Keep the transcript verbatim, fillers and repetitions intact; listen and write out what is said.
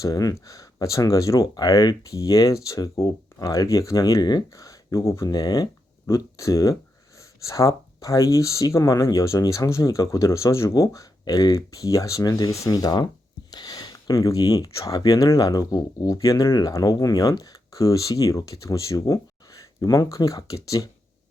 마찬가지로 알비의 제곱, 아, 알비의 그냥 일 요거 분의 루트 사 파이 시그마는 여전히 상수니까 그대로 써주고 LB 하시면 되겠습니다. 그럼 여기 좌변을 나누고 우변을 나눠보면 그 식이 이렇게 등호 지우고 요만큼이 같겠지.